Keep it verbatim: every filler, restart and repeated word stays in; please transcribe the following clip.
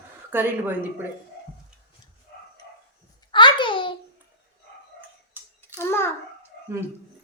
Current పోయింది ఇప్పుడే. అమ్మా. ఉమ్.